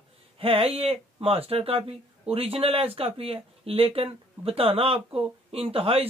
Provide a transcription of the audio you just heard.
है। ये master copy, original as copy है, लेकिन बताना आपको इंतहाई।